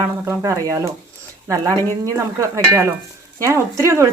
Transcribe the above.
ആണെന്നൊക്കെ നമുക്കറിയാലോ. നല്ലതാണെങ്കിൽ ഇനി നമുക്ക് വയ്ക്കാമല്ലോ. ഞാൻ ഒത്തിരി ഒന്നും.